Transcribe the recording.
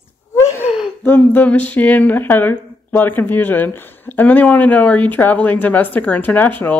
The machine had a lot of confusion. And then they want to know, are you traveling domestic or international?